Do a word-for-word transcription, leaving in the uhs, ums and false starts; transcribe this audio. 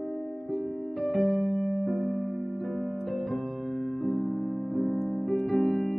(no speech)